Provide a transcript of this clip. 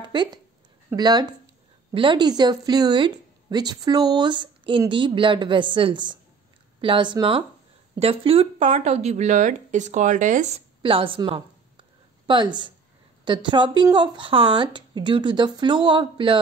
With blood. Blood is a fluid which flows in the blood vessels. Plasma. The fluid part of the blood is called as plasma. Pulse. The throbbing of heart due to the flow of blood.